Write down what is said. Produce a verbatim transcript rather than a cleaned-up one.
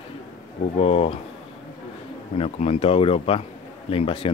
Hubo, bueno, como en toda Europa, la invasión.